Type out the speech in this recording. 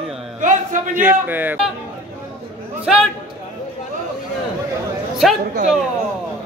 250, 60, 70।